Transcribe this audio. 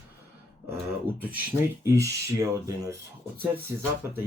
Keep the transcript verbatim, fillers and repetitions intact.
Е, уточнить і ще один ось. Оце всі запити.